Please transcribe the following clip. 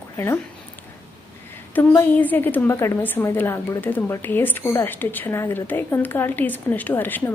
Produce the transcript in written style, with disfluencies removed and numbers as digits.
ತುಂಬ ಈಸಿಯಾಗಿ ತುಂಬ ಕಡಿಮೆ ಸಮಯದಲ್ಲಿ ಆಗಿಬಿಡುತ್ತೆ. ತುಂಬ ಟೇಸ್ಟ್ ಕೂಡ ಅಷ್ಟೇ ಚೆನ್ನಾಗಿರುತ್ತೆ. ಈಗ ಒಂದು 1/4 ಟೀ ಸ್ಪೂನಷ್ಟು ಅರಿಶಿನ.